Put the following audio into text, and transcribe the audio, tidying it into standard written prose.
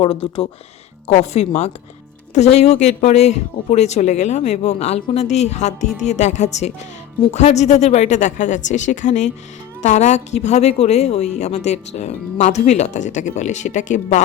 বড় দুটো কফি মাগ। তো যাই হোক, এরপরে ওপরে চলে গেলাম এবং আলপনাদি হাত দিয়ে দিয়ে দেখাচ্ছে মুখার্জি দাদের বাড়িটা দেখা যাচ্ছে, সেখানে তারা কিভাবে করে ওই আমাদের মাধবীলতা যেটাকে বলে সেটাকে।